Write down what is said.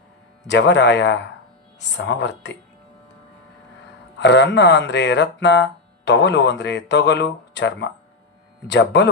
ಜವರಾಯ ಸಮವರ್ತಿ. ರನ್ನ ಅಂದರೆ ರತ್ನ, ತೊವಲು ಅಂದರೆ ತೊಗಲು, ಚರ್ಮ, ಜಬ್ಬಲು.